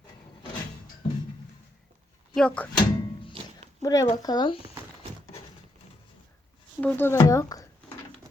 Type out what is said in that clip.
Yok. Buraya bakalım. Burada da yok.